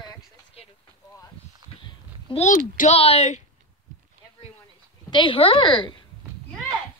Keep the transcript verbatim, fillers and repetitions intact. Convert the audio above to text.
Are actually scared of wasps. We'll die. Everyone is. They hurt. Yes.